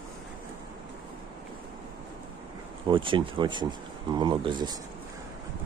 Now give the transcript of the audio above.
Очень-очень много здесь.